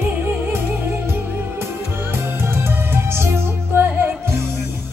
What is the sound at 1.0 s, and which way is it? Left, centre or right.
Music, right.